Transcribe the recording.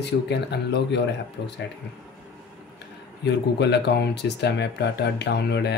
You can unlock your AppLock setting, your Google account, system app data, download.